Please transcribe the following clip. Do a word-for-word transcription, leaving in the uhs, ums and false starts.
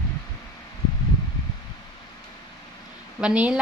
วันนี้